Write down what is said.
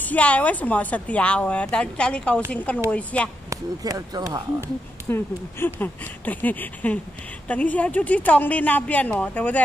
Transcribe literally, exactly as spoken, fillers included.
下，为什么是掉啊？在家里高兴跟我一下。薯条做好。等等一下就去中坜那边哦，对不对？